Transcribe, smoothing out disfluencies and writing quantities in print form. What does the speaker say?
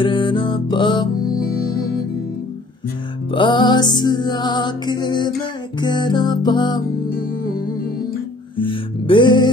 ना पाऊं, पास आके मैं कह ना पाऊं।